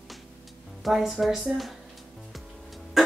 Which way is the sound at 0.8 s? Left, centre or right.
Centre.